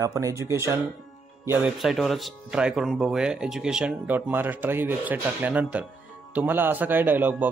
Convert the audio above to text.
आपण एज्युकेशन या वेबसाईटवरच ट्राय करून बघूया. education.maharashtra ही वेबसाईट टाकल्यानंतर तुम्हाला असा काही डायलॉग बॉक्स.